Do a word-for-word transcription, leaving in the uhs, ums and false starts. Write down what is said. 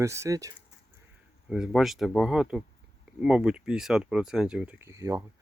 Висить. Ось бачите, багато, мабуть, п'ятдесят відсотків таких ягод.